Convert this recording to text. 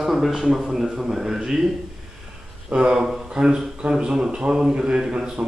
Plasmabildschirme von der Firma LG. Keine besonders teuren Geräte, ganz normal.